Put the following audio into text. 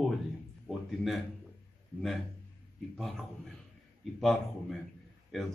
Όλοι ότι ναι, ναι, υπάρχομαι, υπάρχομαι.